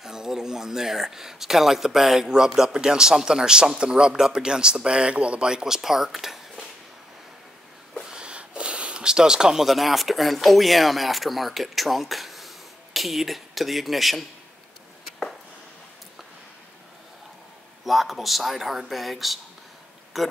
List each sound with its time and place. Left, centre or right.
0.0 s speech: centre
8.0 s a sound: centre
9.7 s speech: centre
17.8 s speech: centre